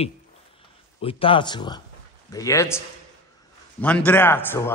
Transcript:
Uitați-vă! Vedeți? Mândreați-vă!